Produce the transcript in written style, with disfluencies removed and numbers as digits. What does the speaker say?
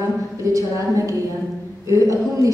Hogy a család megéljen. Ő a